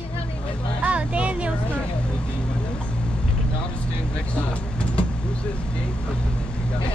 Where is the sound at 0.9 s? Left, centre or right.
Right.